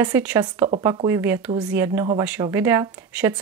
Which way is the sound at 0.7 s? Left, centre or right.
Centre.